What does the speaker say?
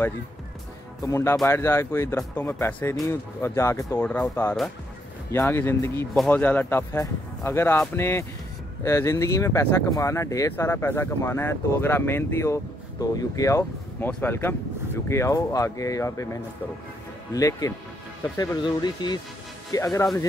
जी। तो मुंडा बाहर जाके कोई दरख्तों में पैसे नहीं जाके तोड़ रहा, उतार रहा। यहाँ की ज़िंदगी बहुत ज़्यादा टफ है। अगर आपने ज़िंदगी में पैसा कमाना, ढेर सारा पैसा कमाना है, तो अगर आप मेहनती हो तो यूके आओ, most welcome, UK आओ, आके यहाँ पे मेहनत करो। लेकिन सबसे ज़रूरी चीज़ कि अगर आपने